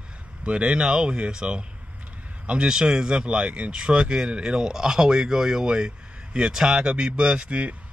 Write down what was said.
But they not over here, so I'm just showing you an example. Like in trucking, it don't always go your way. Your tire could be busted.